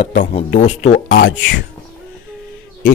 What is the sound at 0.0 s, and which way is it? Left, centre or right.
Speech, left.